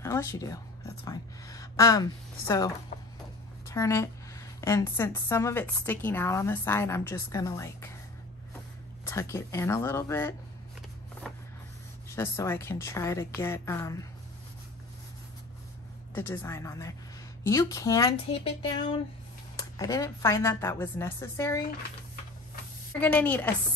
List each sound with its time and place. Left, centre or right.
0.0 s a woman's voice: centre
2.9 s a sound: left
3.6 s speech: centre
9.0 s speech: centre
11.3 s printer: centre
12.2 s speech: centre
16.2 s speech: centre
22.9 s speech: centre